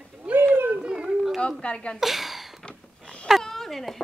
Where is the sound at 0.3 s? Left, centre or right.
Right.